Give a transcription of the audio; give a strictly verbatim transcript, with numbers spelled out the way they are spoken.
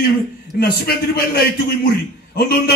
Na simenti ni baila itu muri. Ondo.